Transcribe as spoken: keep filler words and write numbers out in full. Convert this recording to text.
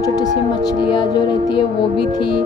छोटी सी मछलियाँ जो रहती है वो भी थी।